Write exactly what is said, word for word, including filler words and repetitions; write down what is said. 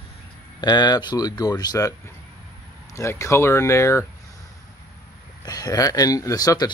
Absolutely gorgeous. That, that color in there. And the stuff that's